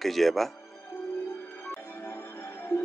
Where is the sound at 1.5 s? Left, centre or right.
Left.